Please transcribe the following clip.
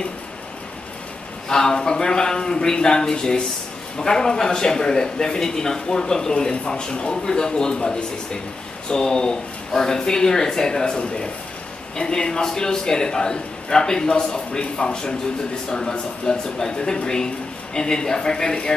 Pag meron ka ng brain damages, magkakaroon ka na syempre definitely ng poor control and function over the whole body system. So, organ failure, etc. So, death. And then, musculoskeletal, rapid loss of brain function due to disturbance of blood supply to the brain, and then the affected area.